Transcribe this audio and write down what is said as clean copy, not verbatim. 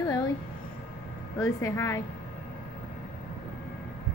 Lily. Lily, say hi.